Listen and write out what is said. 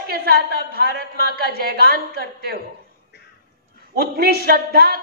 के साथ आप भारत माँ का जयगान करते हो, उतनी श्रद्धा।